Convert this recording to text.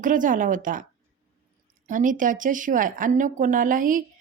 झाला होता आणि त्याच्याशिवाय अन्य कोणालाही.